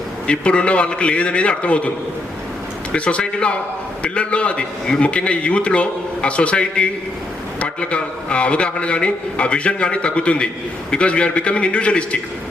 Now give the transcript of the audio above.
ఇప్పుడున్న వాళ్ళకి లేదనేది అర్థమవుతుంది. సొసైటీలో పిల్లల్లో అది ముఖ్యంగా యూత్లో ఆ సొసైటీ పట్ల అవగాహన కానీ ఆ విజన్ కానీ తగ్గుతుంది, because we are becoming individualistic.